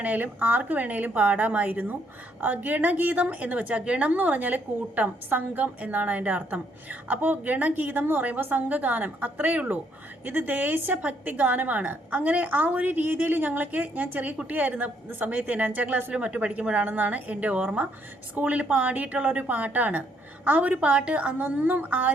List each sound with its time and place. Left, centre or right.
0.0 s a woman's voice: right